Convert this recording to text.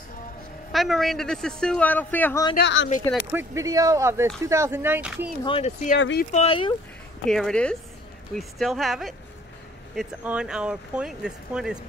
Hi Miranda, this is Sue, AutoFair Honda. I'm making a quick video of this 2019 Honda CR-V for you. Here it is. We still have it. It's on our point. This point is